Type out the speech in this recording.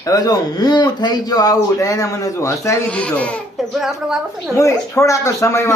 હવે જો હું થઈ ગયો આવું તો એને મને જો હસાવી દીધો. આપણો વારો છે ને. હું થોડાક જ સમયમાં.